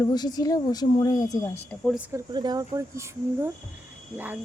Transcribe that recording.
বসেছিল, বসে মরে গেছে গাছটা। পরিষ্কার করে দেওয়ার পরে কি সুন্দর।